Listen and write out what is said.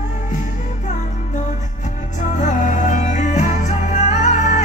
พลันโดนหากเท่าไร หากเท่าไร